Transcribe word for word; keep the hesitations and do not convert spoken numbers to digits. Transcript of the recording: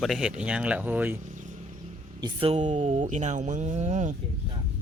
บ่ได้เฮ็ดอีหยังแหละเฮ้ย อีสู้อีเนามึง เกะกะ